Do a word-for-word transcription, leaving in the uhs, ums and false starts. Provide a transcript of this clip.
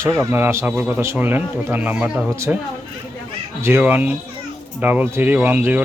দর্শক, আপনারা আশাপুর কথা শুনলেন। তো তার নাম্বারটা হচ্ছে zero one double three one zero.